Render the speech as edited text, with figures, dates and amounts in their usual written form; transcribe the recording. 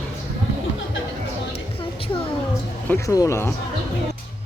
เขาโชว์ เขาโชว์เหรอ?